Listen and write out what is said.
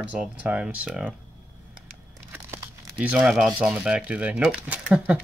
All the time, so. These don't have odds on the back, do they? Nope.